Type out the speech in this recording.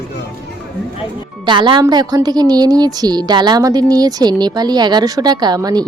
ডালা আমরা ওখান থেকে নিয়ে নিয়েছি। ডালা আমাদের নিয়েছে নেপালি 1100 টাকা, মানে